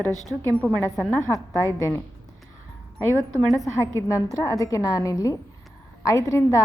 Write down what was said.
ರಷ್ಟು ಕೆಂಪು ಮೆಣಸನ್ನು ಹಾಕ್ತಾ ಇದ್ದೇನೆ. 50 ಮೆಣಸು ಹಾಕಿದ ನಂತರ ಅದಕ್ಕೆ ನಾನಿಲ್ಲಿ 5ರಿಂದ